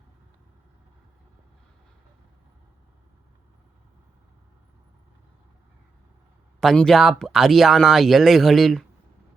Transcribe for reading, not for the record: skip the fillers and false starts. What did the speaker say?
பஞ்சாப், ஹரியானா எல்லைகளில்.